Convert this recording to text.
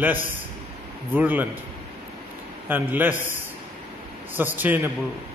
Less virulent and less sustainable.